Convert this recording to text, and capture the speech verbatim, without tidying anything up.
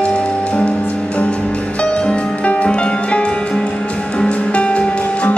(no speech)